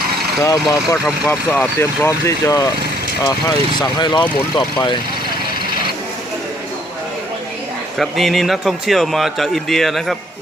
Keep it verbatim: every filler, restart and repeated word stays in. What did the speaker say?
เช้ามาก็ทำความสะอาดเตรียมพร้อมที่จะเอ่อให้สั่งให้ล้อหมุนต่อไป ครับนี่นี่นักท่องเที่ยวมาจากอินเดียนะครับ